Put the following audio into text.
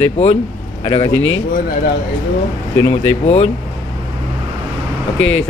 Telefon ada kat sini. Telefon ada kat situ. Itu nombor telefon. Okey.